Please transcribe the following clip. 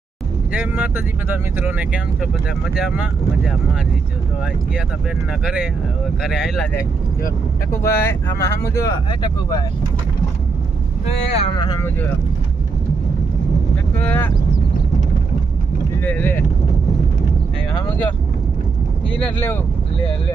જય માતાજી બધા મિત્રોને, કેમ છો બધા? મજામાં? મજામાં જ છો. જો આજ ગયા હતા બેનના ઘરે, હવે ઘરે આયલા જાય. જો ટકુભાઈ, આમાં સામું જો. એ ટકુભાઈ, એ આમાં સામું જો. ટકુ, લે લે, અહીં સામું જો. ઈ નથી લેવું, લે લે.